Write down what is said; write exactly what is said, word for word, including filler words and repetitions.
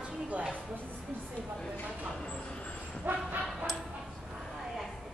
Martini glass. What is this going to say about my cocktails? I asked.